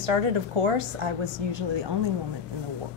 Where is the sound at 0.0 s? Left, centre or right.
Right.